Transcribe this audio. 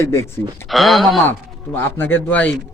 দেখছি। হ্যাঁ মামা, আপনাকে দোয়াই।